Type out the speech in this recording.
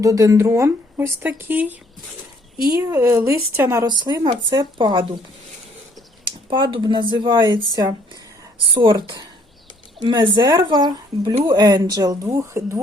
Рододендрон ось такий. І листяна рослина — це падуб. Падуб називається сорт Мезерва Blue Angel.